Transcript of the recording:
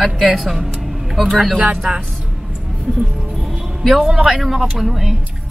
At keso. Overload. At gatas. Di ako kumakain ng makapuno eh.